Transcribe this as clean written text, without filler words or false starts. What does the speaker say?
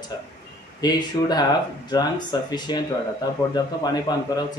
He should have drunk sufficient water. তার পর্যাপ্ত পানি পান করা উচিত।